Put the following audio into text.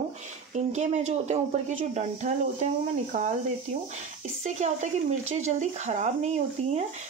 इनके मैं जो होते हैं ऊपर के जो डंठल होते हैं वो मैं निकाल देती हूँ। इससे क्या होता है कि मिर्चें जल्दी ख़राब नहीं होती हैं।